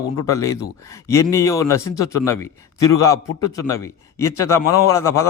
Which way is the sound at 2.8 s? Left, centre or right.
Centre.